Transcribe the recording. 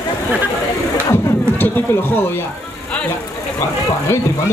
Yo estoy que lo jodo ya. Ya. Cuando entre.